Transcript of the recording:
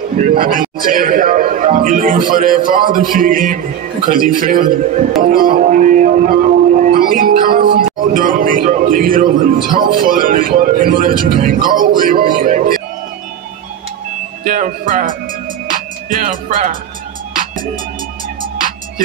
I been telling you looking for that father figure in me because he failed you. I'm getting caught from your dummy. You get over this, hopefully. You know that you can't go with me. Yeah, I'm fried. Yeah, I'm fried.